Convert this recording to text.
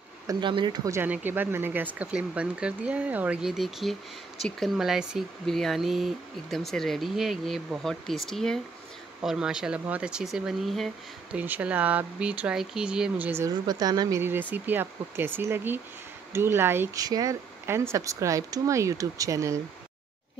15 minute हो जाने के बाद मैंने गैस का फ्लेम बंद कर दिया है और ये देखिए चिकन मलाई सीख बिरयानी एकदम से रेडी है। ये बहुत टेस्टी है और माशाल्लाह बहुत अच्छी से बनी है। तो इंशाल्लाह आप भी ट्राई कीजिए, मुझे ज़रूर बताना मेरी रेसिपी आपको कैसी लगी। Do like, share and subscribe to my YouTube channel.